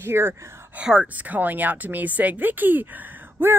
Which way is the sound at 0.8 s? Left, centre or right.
Centre.